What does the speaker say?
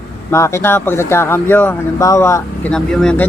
Makina, pag nagkakambyo, halimbawa, kinambyo mo yung ganyan.